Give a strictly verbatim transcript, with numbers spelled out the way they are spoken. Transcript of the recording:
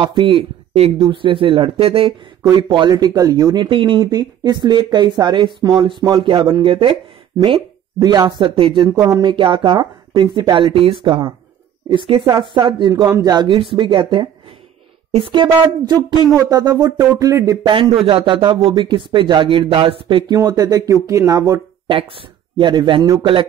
काफी एक दूसरे से लड़ते थे, कोई पॉलिटिकल यूनिटी नहीं थी, इसलिए कई सारे स्मॉल स्मॉल क्या बन गए थे, में रियासत थे, जिनको हमने क्या कहा, प्रिंसिपैलिटीज कहा। इसके साथ साथ जिनको हम जागीर्स भी कहते हैं। इसके बाद जो किंग होता था वो टोटली डिपेंड हो जाता था, वो भी किस पे, जागीरदार पे। क्यों होते थे? क्योंकि ना वो टैक्स या रेवेन्यू कलेक्ट।